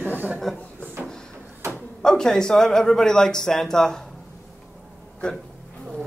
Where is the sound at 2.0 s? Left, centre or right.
Centre.